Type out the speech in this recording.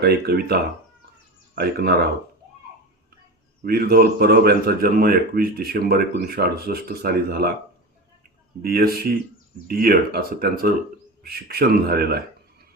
काही कविता ऐकणार आहोत. वीरधवल परब यांचा जन्म 21 डिसेंबर 1968 साली झाला. BSc D.Ed असं त्यांचं शिक्षण झालेलं आहे.